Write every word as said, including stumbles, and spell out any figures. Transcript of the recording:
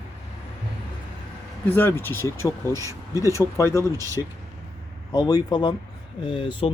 Güzel bir çiçek, çok hoş. Bir de çok faydalı bir çiçek. Havayı falan e, son